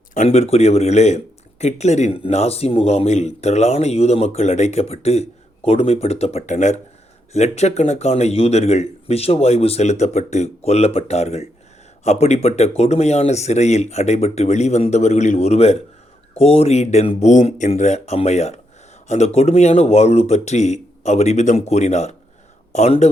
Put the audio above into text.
அன்பிற்குரியவர்களே, ஹிட்லரின் நாசி முகாமில் திரளான யூத மக்கள் அடைக்கப்பட்டு கொடுமைப்படுத்தப்பட்டனர். லட்சக்கணக்கான யூதர்கள் விஷவாயு செலுத்தப்பட்டு கொல்லப்பட்டார்கள். அப்படிப்பட்ட கொடுமையான சிறையில் அடைபட்டு வெளிவந்தவர்களில் ஒருவர் கோரி டென் பூம் என்ற அம்மையார். அந்த கொடுமையான வாழ்வு பற்றி அவர் இவ்விதம் கூறினார். ஆண்டவர்.